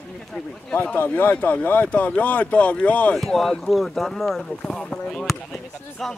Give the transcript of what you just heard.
Hai, Tavi, hai, Tavi, hai, Tavi, hai, Tavi, hai! Bă, dar n-ai, mă.